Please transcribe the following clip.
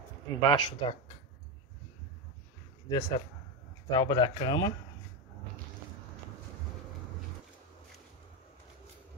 Embaixo dessa tábua da cama.